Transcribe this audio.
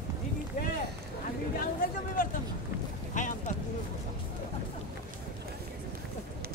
আমি পারতাম না।